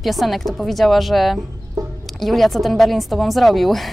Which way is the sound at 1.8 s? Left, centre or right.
Right.